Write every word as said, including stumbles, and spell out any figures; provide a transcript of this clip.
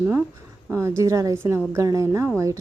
Jeera ರೈಸಿನ ಒಗ್ಗರಣೆಯನ್ನು white.